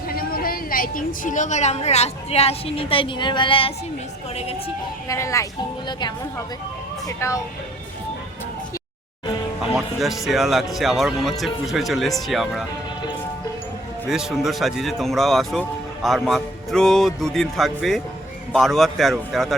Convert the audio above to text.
এখানে মনে হয় লাইটিং ছিল, বাট আমরা রাত্রে আসিনি, তাই দিনের বেলায় আসি, মিস করে গেছি। এখানে লাইটিংগুলো কেমন হবে সেটাও। আমার তো জাস্ট সেরা লাগছে, আবার মনে হচ্ছে পুজোয় চলে এসেছি আমরা। বেশ সুন্দর সাজিয়েছে, তোমরাও আসো। আর মাত্র দুদিন থাকবে, 12 আর 13, 13 তারিখ।